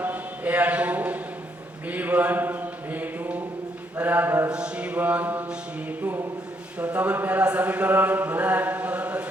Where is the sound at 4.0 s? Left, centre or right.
Right.